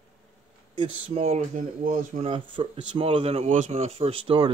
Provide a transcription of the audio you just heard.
It's smaller than it was when I first started.